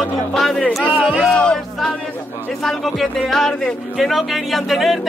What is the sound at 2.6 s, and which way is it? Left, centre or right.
Speech, centre.